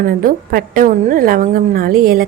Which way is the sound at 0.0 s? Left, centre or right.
Right.